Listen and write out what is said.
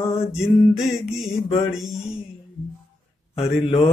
जिंदगी बड़ी, अरे।